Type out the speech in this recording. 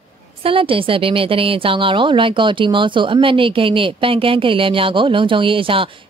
ဆက်လက်တင်ဆက်ပေးမယ့်သတင်းအကြောင်းကတော့ လွိုက်ကော်ဒီမော့ဆိုအမှတ်2ဂိတ်နဲ့ပန်ကန်းဂိတ်လမ်းများကိုလုံခြုံရေးအရ